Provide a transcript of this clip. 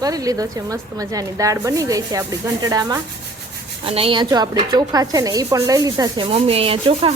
કરી લીધો છે. મસ્ત મજાની દાળ બની ગઈ છે આપણી ઘંટડામાં. અને અહીંયા જો આપણે ચોખા છે ને એ પણ લઈ લીધા છે. મમ્મી અહીંયા ચોખા.